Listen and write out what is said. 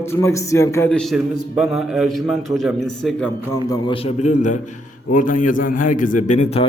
Yaptırmak isteyen kardeşlerimiz bana Ercüment Hocam Instagram kanalından ulaşabilirler. Oradan yazan herkese beni takip